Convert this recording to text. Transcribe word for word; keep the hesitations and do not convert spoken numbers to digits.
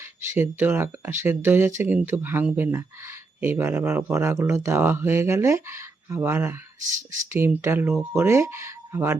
সেদ্ধ সেদ্ধ হয়ে যাচ্ছে কিন্তু ভাঙবে না। এবার আবার বড়াগুলো দেওয়া হয়ে গেলে আবার স্টিমটা লো করে আবার।